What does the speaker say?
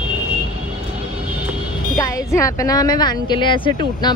Guys यहाँ पे ना हमें वैन के लिए ऐसे टूटना।